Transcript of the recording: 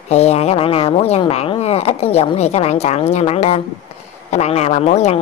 Thì các bạn nào muốn nhân bản ít ứng dụng thì các bạn chọn nhân bản đơn. Các bạn nào mà muốn nhân